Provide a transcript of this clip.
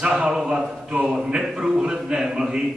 Zahalovat do neprůhledné mlhy.